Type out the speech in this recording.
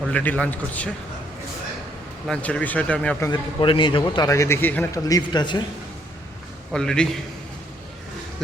Already lunch করছে। লাঞ্চের বিষয়টা আমি আপনাদেরকে পরে নিয়ে যাব, তার আগে দেখি এখানে একটা লিফট আছে অলরেডি।